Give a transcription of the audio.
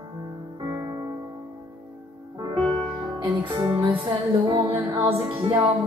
En ik voel me verloren als ik jou.